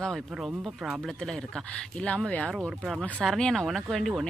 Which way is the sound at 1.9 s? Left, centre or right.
Left.